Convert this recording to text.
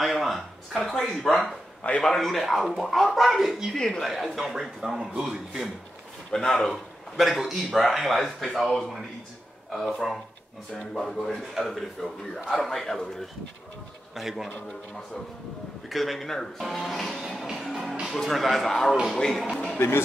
I ain't lying. It's kind of crazy, bro. Like, if I done knew that, I would bring it. You feel me? Like, I just don't bring it because I don't want to lose it. You feel me? But now, though, you better go eat, bro. I ain't gonna lie. This place I always wanted to eat from. You know what I'm saying? We about to go there. And this elevator felt weird. I don't like elevators. I hate going to elevators by myself because it made me nervous. So it turns out it's an hour wait. The music.